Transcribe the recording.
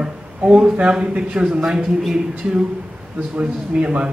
Old family pictures in 1982. This was just me and my